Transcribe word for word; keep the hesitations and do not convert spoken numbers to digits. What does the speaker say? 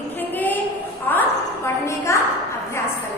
लिखेंगे और पढ़ने का अभ्यास करेंगे।